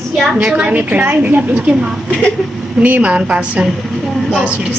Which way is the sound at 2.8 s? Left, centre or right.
Right.